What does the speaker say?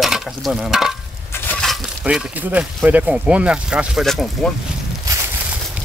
Casca de banana. Esse preto aqui tudo foi decompondo, né? As cascas foi decompondo.